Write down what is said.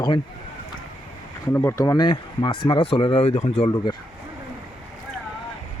এখন এখানে বর্তমানে মাছ মারা চলে, ওই দেখুন জল ঢুকের।